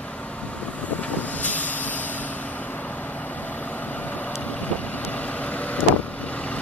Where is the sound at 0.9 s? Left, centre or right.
Left.